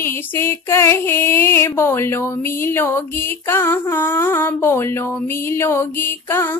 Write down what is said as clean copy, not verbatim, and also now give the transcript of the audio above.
से कहे, बोलो मिलोगी कहाँ, बोलो मिलोगी कहाँ।